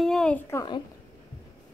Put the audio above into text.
Yeah, it's gone.